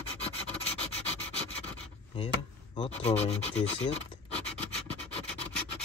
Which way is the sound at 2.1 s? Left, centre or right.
Centre.